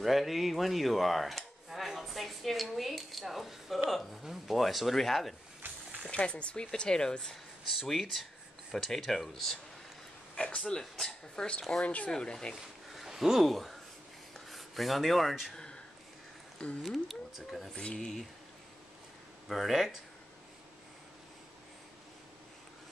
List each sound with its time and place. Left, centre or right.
0.0 s speech: centre
6.0 s speech: left
7.7 s speech: centre
10.3 s a man's voice: centre
11.8 s speech: left
12.1 s speech: centre
12.5 s speech: centre
14.3 s writing: centre
15.5 s a sound: centre
16.5 s speech: left
16.8 s speech: centre
17.7 s speech: centre
19.4 s speech: centre